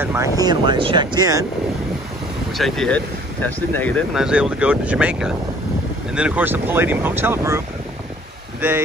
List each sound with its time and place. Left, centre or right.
0.0 s speech: centre
2.5 s speech: centre